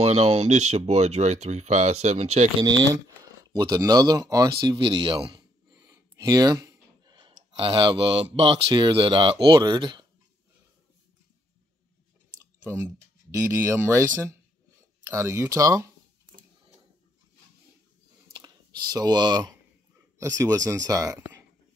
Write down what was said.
Going on? This your boy Dre357 checking in with another RC video. Here I have a box here that I ordered from DDM Racing out of Utah. So let's see what's inside.